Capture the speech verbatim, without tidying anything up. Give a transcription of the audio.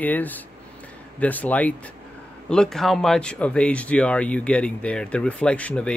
Is this light. Look how much of H D R you're getting there, the reflection of